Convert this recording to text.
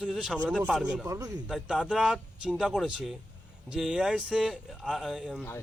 কিছু সামলাতে পারবে না। তাই তারা চিন্তা করেছে যে এআইএসএ।